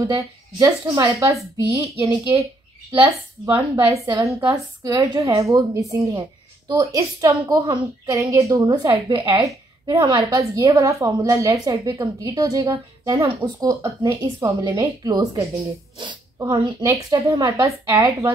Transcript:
है। जस्ट हमारे पास b यानी कि प्लस 1/7 का स्क्वायर जो है वो मिसिंग है, तो इस टर्म को हम करेंगे दोनों साइड पे ऐड, फिर हमारे पास ये वाला formula left side पे कंप्लीट हो जाएगा, then हम उसको अपने इस फॉर्मूले में क्लोज कर देंगे। तो हम नेक्स्ट स्टेप है हमारे पास ऐड।